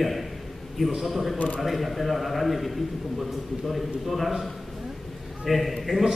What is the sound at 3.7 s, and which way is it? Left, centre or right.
Speech, centre.